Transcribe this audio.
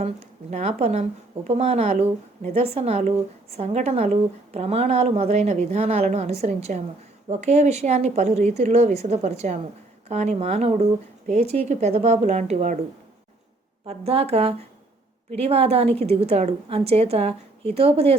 జ్ఞాపనం, ఉపమానాలు, నిదర్శనాలు, సంఘటనలు, ప్రమాణాలు మొదలైన విధానాలను అనుసరించాము. ఒకే విషయాన్ని పలు రీతుల్లో విశదపరిచాము. కాని మానవుడు పేచీకి పెదబాబు లాంటివాడు. పద్దాకా పిడివాదానికి దిగుతాడు. అంచేత హితోపదేశ.